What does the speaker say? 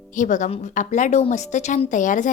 हे बघा, आपला डो मस्त छान तयार झाला.